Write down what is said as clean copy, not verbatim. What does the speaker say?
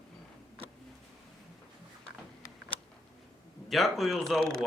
Дякую за увагу.